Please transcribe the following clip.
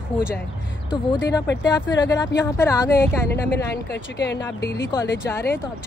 हो जाए तो वो देना पड़ता है। या फिर अगर आप यहाँ पर आ गए हैं, कनाडा में लैंड कर चुके हैं एंड आप डेली कॉलेज जा रहे हैं, तो आप